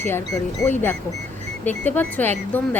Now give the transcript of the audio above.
Share করি। ওই দেখো, দেখতে পাচ্ছ একদম।